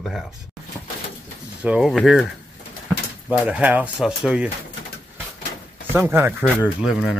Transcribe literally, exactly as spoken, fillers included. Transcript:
The house. So over here by the house, I'll show you some kind of critter is living in.